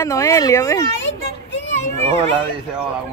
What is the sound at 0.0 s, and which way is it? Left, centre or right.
Speech, centre.